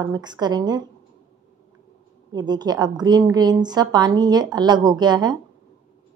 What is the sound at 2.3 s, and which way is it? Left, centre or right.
A woman's voice, centre.